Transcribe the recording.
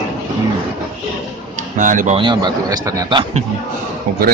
Nah, di bawahnya batu es ternyata. Kira.